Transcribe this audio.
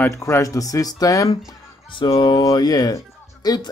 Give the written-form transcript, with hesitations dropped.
Might crash the system. So yeah, it